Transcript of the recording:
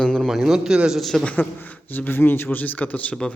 Normalnie. No tyle, że trzeba, żeby wymienić łożyska, to trzeba.